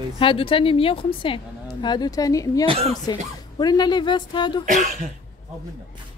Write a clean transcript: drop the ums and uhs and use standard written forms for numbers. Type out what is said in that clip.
هادو تاني 150، هادو تاني 150. ورينا les vestes هادو.